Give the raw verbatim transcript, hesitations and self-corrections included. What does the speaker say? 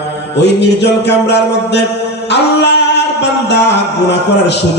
ওই নির্জন কামরার মধ্যে আল্লাহর বান্দা গুনাহ করার সুযোগ।